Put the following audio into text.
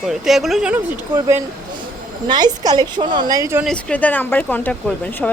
করে। তো এগুলোর জন্য ভিজিট করবেন নাইস কালেকশন। অনলাইনের জন্য স্ক্রিনে নাম্বারে কন্ট্যাক্ট করবেন সবাই।